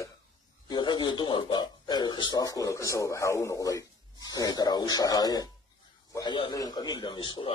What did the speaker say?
Iyo rag iyo dumarba erey kastoo afkooda ka soo baxaa uu noqday inay Daraawiish ahaayeen. Waxay yaab leeyihin qabiil dhami isku.